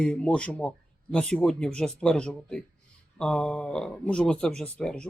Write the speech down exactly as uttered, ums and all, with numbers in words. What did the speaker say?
Можемо на сьогодні вже стверджувати, можемо це вже стверджувати.